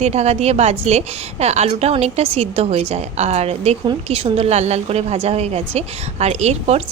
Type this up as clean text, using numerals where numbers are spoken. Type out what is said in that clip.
ঢাকা দিয়ে ভাজলে আলুটা অনেকটা সিদ্ধ হয়ে যায়। আর দেখুন কি সুন্দর লাল লাল করে ভাজা হয়ে গেছে। আর এরপর